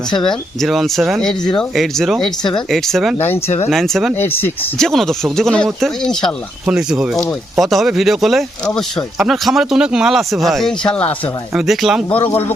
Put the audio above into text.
7 017 80 80 87 87 97 97 86। যে কোনো দর্শক যে কোনো মুহূর্তে ইনশাল্লাহ ফোন রিসিভ হবে, অবশ্যই। কথা হবে ভিডিও কলে। অবশ্যই। আপনার খামারে তো অনেক মাল আছে ভাই। ইনশাল্লাহ আছে ভাই। আমি দেখলাম। বড় গল্প।